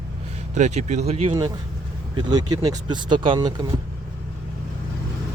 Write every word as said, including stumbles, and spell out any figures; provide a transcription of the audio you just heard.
Третій підголівник, підлокітник з підстаканниками.